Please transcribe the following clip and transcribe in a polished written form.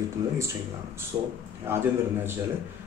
കിട്ടുന്നത് ഈ സ്ട്രിങ്ങിലാണ്. സോ ആദ്യം വരുന്നത് വെച്ചാൽ